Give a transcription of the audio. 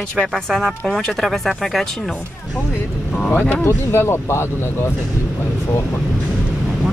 A gente vai passar na ponte e atravessar para Gatineau. Olha, tá todo envelopado o negócio aqui, a forma.